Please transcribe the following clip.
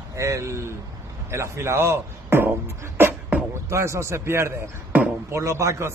El afilador. Todo eso se pierde. Por los bancos.